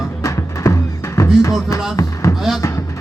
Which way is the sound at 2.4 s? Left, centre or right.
Centre.